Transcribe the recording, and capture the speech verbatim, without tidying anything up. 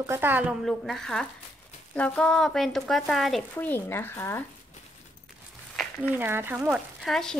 ตุ๊กตาลมลุกนะคะ แล้วก็เป็นตุ๊กตาเด็กผู้หญิงนะคะ นี่นะทั้งหมด ห้าชิ้น